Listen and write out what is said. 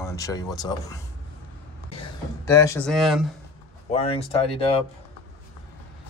And show you what's up. Dash is in, wiring's tidied up.